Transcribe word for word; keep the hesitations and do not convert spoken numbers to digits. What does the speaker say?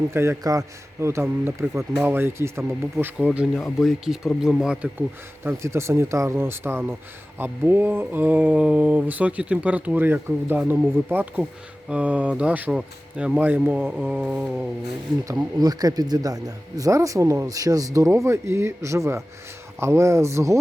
Яка, ну, там, наприклад, мала якісь там або пошкодження, або якісь проблематику там фітосанітарного стану, або е, високі температури, як в даному випадку, е, да, що маємо е, ну, там, легке підвідання. Зараз воно ще здорове і живе, але згодом.